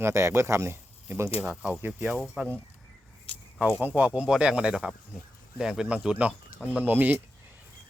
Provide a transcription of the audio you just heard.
เหงื่อแตกเบิดคำนี่นี่เบิ่งที่เขาเขียวๆบาง เขาของพ่อผมบ่แดงมาได้ดอกครับนี่แดงเป็นบางจุดเนาะมันบ่มี